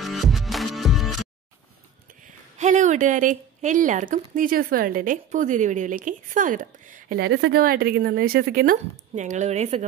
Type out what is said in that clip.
Hello കൂട്ടുകാരെ, എല്ലാവർക്കും നീച്ചൂസ് വേൾഡിന്റെ പുതിയൊരു വീഡിയോയിലേക്ക് സ്വാഗതം. എല്ലാവരും സുഖമായിട്ടിരിക്കുന്നെന്ന് വിശ്വസിക്കുന്നു. ഞങ്ങളിവിടെ സുഖം.